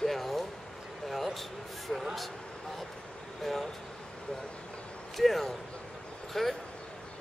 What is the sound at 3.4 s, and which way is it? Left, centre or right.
Speech, centre.